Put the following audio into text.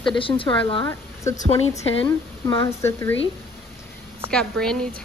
Addition to our lot, it's a 2010 Mazda 3. It's got brand new